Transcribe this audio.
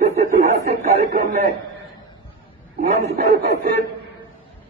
इस ऐतिहासिक कार्यक्रम में मंच पर उपस्थित।